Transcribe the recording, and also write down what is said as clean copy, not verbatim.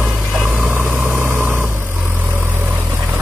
(no speech)